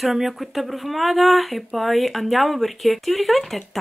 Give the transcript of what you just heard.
La mia acquetta profumata e poi andiamo, perché teoricamente è